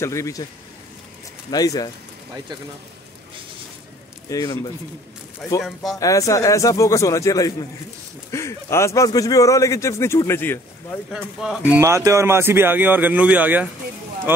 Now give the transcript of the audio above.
चल रही है पीछे। नाइस यार भाई, चकना एक नंबर। ऐसा ऐसा फोकस होना चाहिए लाइफ में, आसपास कुछ भी हो रहा हो लेकिन चिप्स नहीं छूटने चाहिए। माते और मासी भी आ गई और गन्नू भी आ गया।